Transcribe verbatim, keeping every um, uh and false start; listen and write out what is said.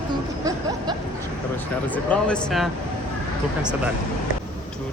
Коротше, розібралися, рухаємося далі.